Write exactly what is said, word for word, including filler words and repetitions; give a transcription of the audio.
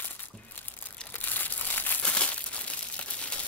(no speech)